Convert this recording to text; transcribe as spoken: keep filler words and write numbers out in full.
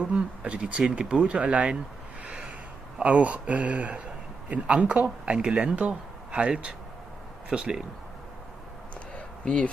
Also die zehn Gebote allein, auch äh, ein Anker, ein Geländer, Halt fürs Leben. Wie